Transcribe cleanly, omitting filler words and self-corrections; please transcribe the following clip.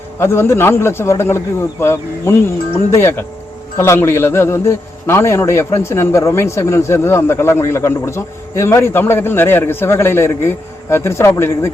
அது வந்து 4 லட்சம் வருடங்களுக்கு முந்தைய கல்லாங்குழிகள். அது வந்து நானும் என்னுடைய பிரெஞ்சு நண்பர் ரொமைன் செமினல் சேர்ந்து தான் அந்த கல்லாங்குழிகளை கண்டுபிடிச்சோம். இது மாதிரி தமிழகத்தில் நிறையா இருக்குது. சிவகளையில் இருக்குது, திருச்சிராப்பள்ளி இருக்குது.